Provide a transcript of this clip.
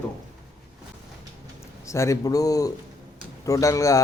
Sir, ఇప్పుడు టోటల్గా.